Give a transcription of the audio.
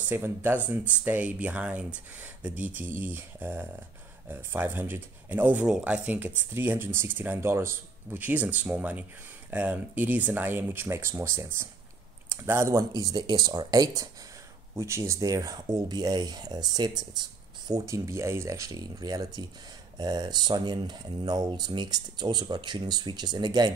SR7 doesn't stay behind the DTE 500. And overall, I think it's $369, which isn't small money. It is an IEM which makes more sense. The other one is the SR8, which is their all BA set. It's 14 BAs actually in reality. Sonion and Knowles mixed. It's also got tuning switches. And again,